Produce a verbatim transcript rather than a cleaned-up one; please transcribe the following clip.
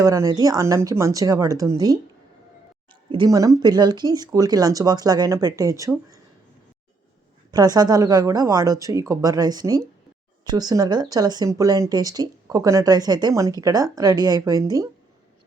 అనేది అన్నంకి మంచిగా పడుతుంది. ఇది మనం పిల్లలకి స్కూల్కి లంచ్ బాక్స్ లాగైనా పెట్టేయచ్చు, ప్రసాదాలుగా కూడా వాడవచ్చు ఈ కొబ్బరి రైస్ని. చూస్తున్నారు కదా, చాలా simple and tasty coconut rice అయితే మనకి ఇక్కడ రెడీ అయిపోయింది.